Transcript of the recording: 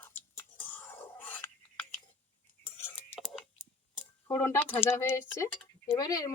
ফোড়নটা ভাজা হয়ে এসছে। এবারে এর